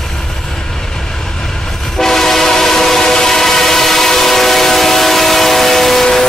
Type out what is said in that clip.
(no speech)